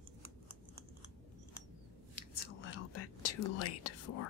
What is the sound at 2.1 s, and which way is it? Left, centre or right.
Whispering, left.